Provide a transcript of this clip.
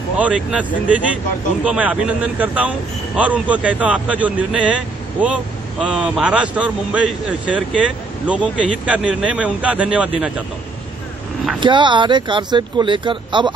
और एकनाथ शिंदे जी, उनको मैं अभिनंदन करता हूं और उनको कहता हूं आपका जो निर्णय है वो महाराष्ट्र और मुंबई शहर के लोगों के हित का निर्णय, मैं उनका धन्यवाद देना चाहता हूं। क्या आरे कारशेड को लेकर अब